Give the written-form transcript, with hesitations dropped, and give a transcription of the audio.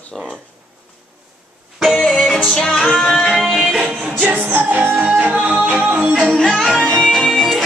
Song. Let it shine, just own the night.